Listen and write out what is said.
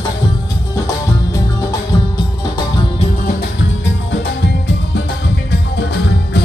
(no speech)